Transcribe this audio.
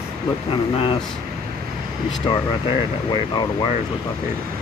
Look kind of nice. You start right there, that way all the wires look like they